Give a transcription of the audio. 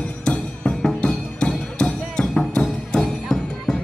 (no speech)